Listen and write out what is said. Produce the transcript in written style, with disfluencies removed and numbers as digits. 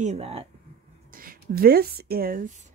That. This is